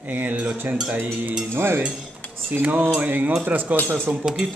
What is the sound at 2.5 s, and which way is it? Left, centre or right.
Speech, right.